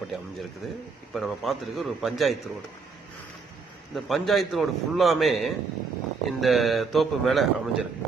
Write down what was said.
அமைஞ்சிருக்குது. இப்போ நம்ம பார்த்துருக்க ஒரு பஞ்சாயத்து ரோடு. இந்த பஞ்சாயத்து ரோடு ஃபுல்லாமே இந்த தோப்பு மேலே அமைஞ்சிருக்கு.